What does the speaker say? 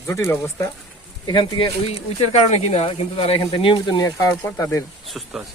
জটিল অবস্থা। এখান থেকে ওইটার কারণে কিনা, কিন্তু তারা এখান থেকে নিয়মিত নিয়ে খাওয়ার পর তাদের সুস্থ আছে।